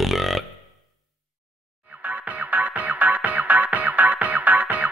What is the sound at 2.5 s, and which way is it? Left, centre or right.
Music, right.